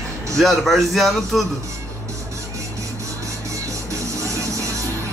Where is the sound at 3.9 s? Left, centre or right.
Right.